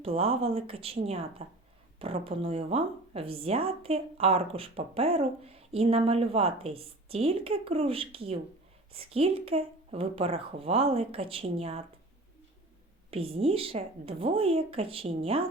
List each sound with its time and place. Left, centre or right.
0.0 s a woman's voice: right
13.1 s a woman's voice: right